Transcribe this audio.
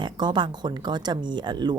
ก็บางคนก็จะมีหลวง